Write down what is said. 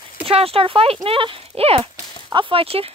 You trying to start a fight, man? Yeah, I'll fight you.